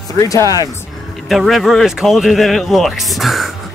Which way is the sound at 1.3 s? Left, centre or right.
Centre.